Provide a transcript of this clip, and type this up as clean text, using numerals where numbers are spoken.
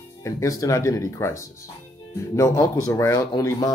An instant identity crisis. No uncles around, only mom.